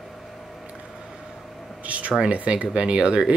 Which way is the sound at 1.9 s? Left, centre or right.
Right.